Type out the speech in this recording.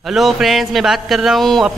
Hello friends, मैं बात कर रहा हूँ।